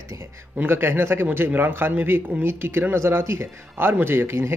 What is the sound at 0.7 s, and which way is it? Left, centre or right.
Speech, right.